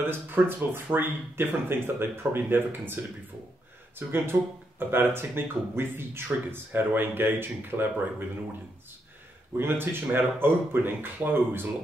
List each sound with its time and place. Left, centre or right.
0.0 s speech: right
4.1 s speech: right
9.6 s speech: right